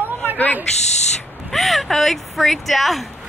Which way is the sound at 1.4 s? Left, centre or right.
Centre.